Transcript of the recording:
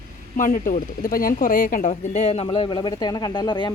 മണ്ണിട്ട് കൊടുത്തു. ഇതിപ്പോൾ ഞാൻ കുറേ കണ്ടോ, ഇതിന്റെ നമ്മൾ വിളവെടുത്തേണ കണ്ടാൽ അറിയാൻ.